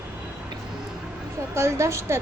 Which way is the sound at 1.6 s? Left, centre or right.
Right.